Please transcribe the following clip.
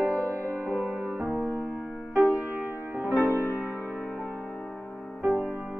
(no speech)